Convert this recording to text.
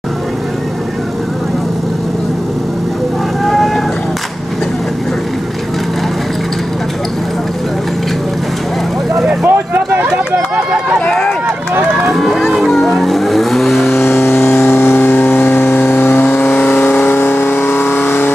Pojď, zaber, zaber, zaber, zaber!